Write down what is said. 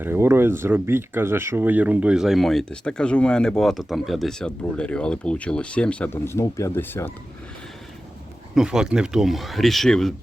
Григорович, зробіть, каже, що ви ерундою займаєтесь. Та кажу, у мене небагато, там 50 бройлерів, але вийшло 70, там знов 50. Ну, факт не в тому. Рішив.